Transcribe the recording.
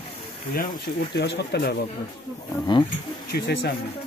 Bu ham o'sha o'rta yosh kattalar bor. 280 ming.